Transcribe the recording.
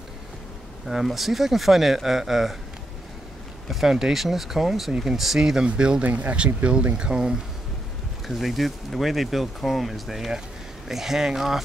I'll see if I can find a foundationless comb so you can see them actually building comb, because they do, the way they build comb is they hang off.